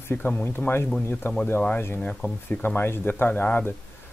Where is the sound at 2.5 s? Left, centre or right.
Left.